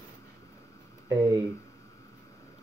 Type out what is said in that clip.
A.